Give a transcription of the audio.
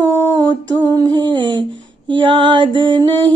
तुम्हें याद नहीं।